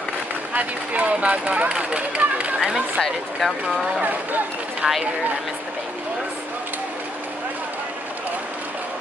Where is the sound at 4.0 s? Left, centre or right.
Right.